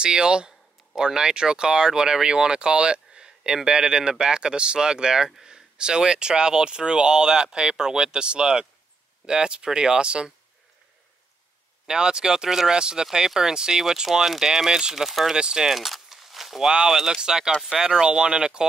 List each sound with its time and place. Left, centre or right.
0.0 s speech: centre
11.8 s speech: centre
15.0 s speech: centre
15.3 s speech: centre